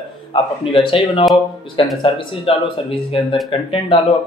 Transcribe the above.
आप अपनी वेबसाइट बनाओ, उसके अंदर सर्विसेज डालो, सर्विसेज के अंदर कंटेंट डालो।